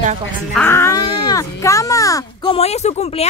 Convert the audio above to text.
Ah, cama, como hoy es su cumpleaños.